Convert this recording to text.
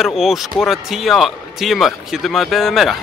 Og skora 10 mörk, getur maður beðið meira?